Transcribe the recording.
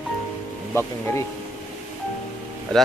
Yang bakung ngeri. Ada.